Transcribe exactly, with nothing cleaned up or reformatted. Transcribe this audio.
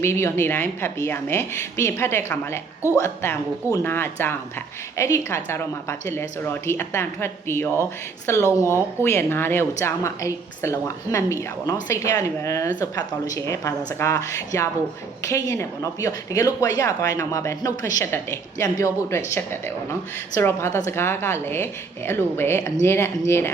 ပေးပြီးတော့နေ့တိုင်းဖတ်ပေးရမယ်ပြီးရင်ဖတ်တဲ့အခါမှာလည်းကိုယ့်အသံကိုကိုယ့်နားကကြားအောင်ဖတ်အဲ့ဒီအခါကျတော့မှဘာဖြစ်လဲဆိုတော့ဒီအသံထွက်တီရောစာလုံးရောကိုယ့်ရဲ့နားထဲကိုကြားမှအဲ့ဒီစာလုံးကမှတ်မိတာပေါ့နော်စိတ်ထဲကနေပဲဆိုဖတ်သွားလို့ရှိရင်ဘာသာစကားရဖို့ခဲယဉ်းတယ်ပေါ့နော်ပြီးတော့တကယ်လို့ကိုယ်ရသွားရင်တော့မှပဲနှုတ်ထွက်ရှက်တတ်တယ်ပြန်ပြောဖို့အတွက်ရှက်တတ်တယ်ပေါ့နော်ဆိုတော့ဘာသာစကားကလည်းအဲ့လိုပဲအမြဲတမ်းအမြဲတမ်း။